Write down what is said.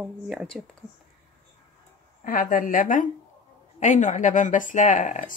ويعجبكم. هذا اللبن، أي نوع لبن بس لا.